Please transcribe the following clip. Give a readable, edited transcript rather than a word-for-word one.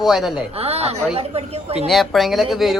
പോയതല്ലേ, അപ്പൊ പിന്നെ എപ്പോഴെങ്കിലൊക്കെ വരും.